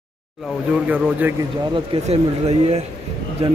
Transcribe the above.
हुजूर के रोज़े की ज़ियारत कैसे मिल रही है।